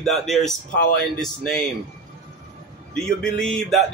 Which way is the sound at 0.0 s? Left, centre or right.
Centre.